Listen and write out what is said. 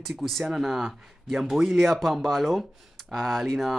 Kuhusiana na jambo hili hapa ambalo lina.